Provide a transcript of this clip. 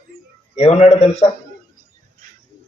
ఏమన్నాడో తెలుసా?